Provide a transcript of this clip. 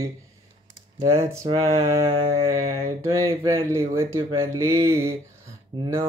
That's right. Very friendly, way too friendly. No.